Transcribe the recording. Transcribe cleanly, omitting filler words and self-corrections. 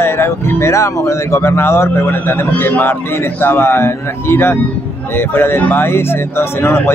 Era algo que esperábamos del gobernador, pero bueno, entendemos que Martín estaba en una gira fuera del país, entonces no nos podía.